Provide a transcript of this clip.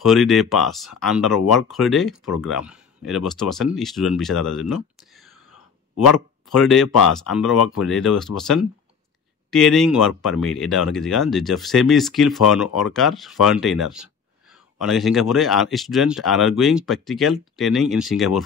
Holiday pass under work holiday program, এটা বুঝতে পারছেন, স্টুডেন্ট ভিসা তাদের জন্য। Work holiday pass under work holiday, এটা বুঝতে পারছেন। Training work permit, এটা অনেকে জিজ্ঞাসা যে semi skill foreign worker, foreign trainer, অনেকে সিঙ্গাপুরে student undergoing practical training in Singapore.